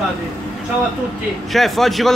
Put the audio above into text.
Ciao a tutti. Chef, oggi cosa